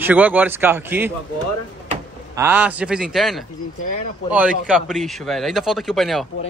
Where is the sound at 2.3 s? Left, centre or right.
Centre.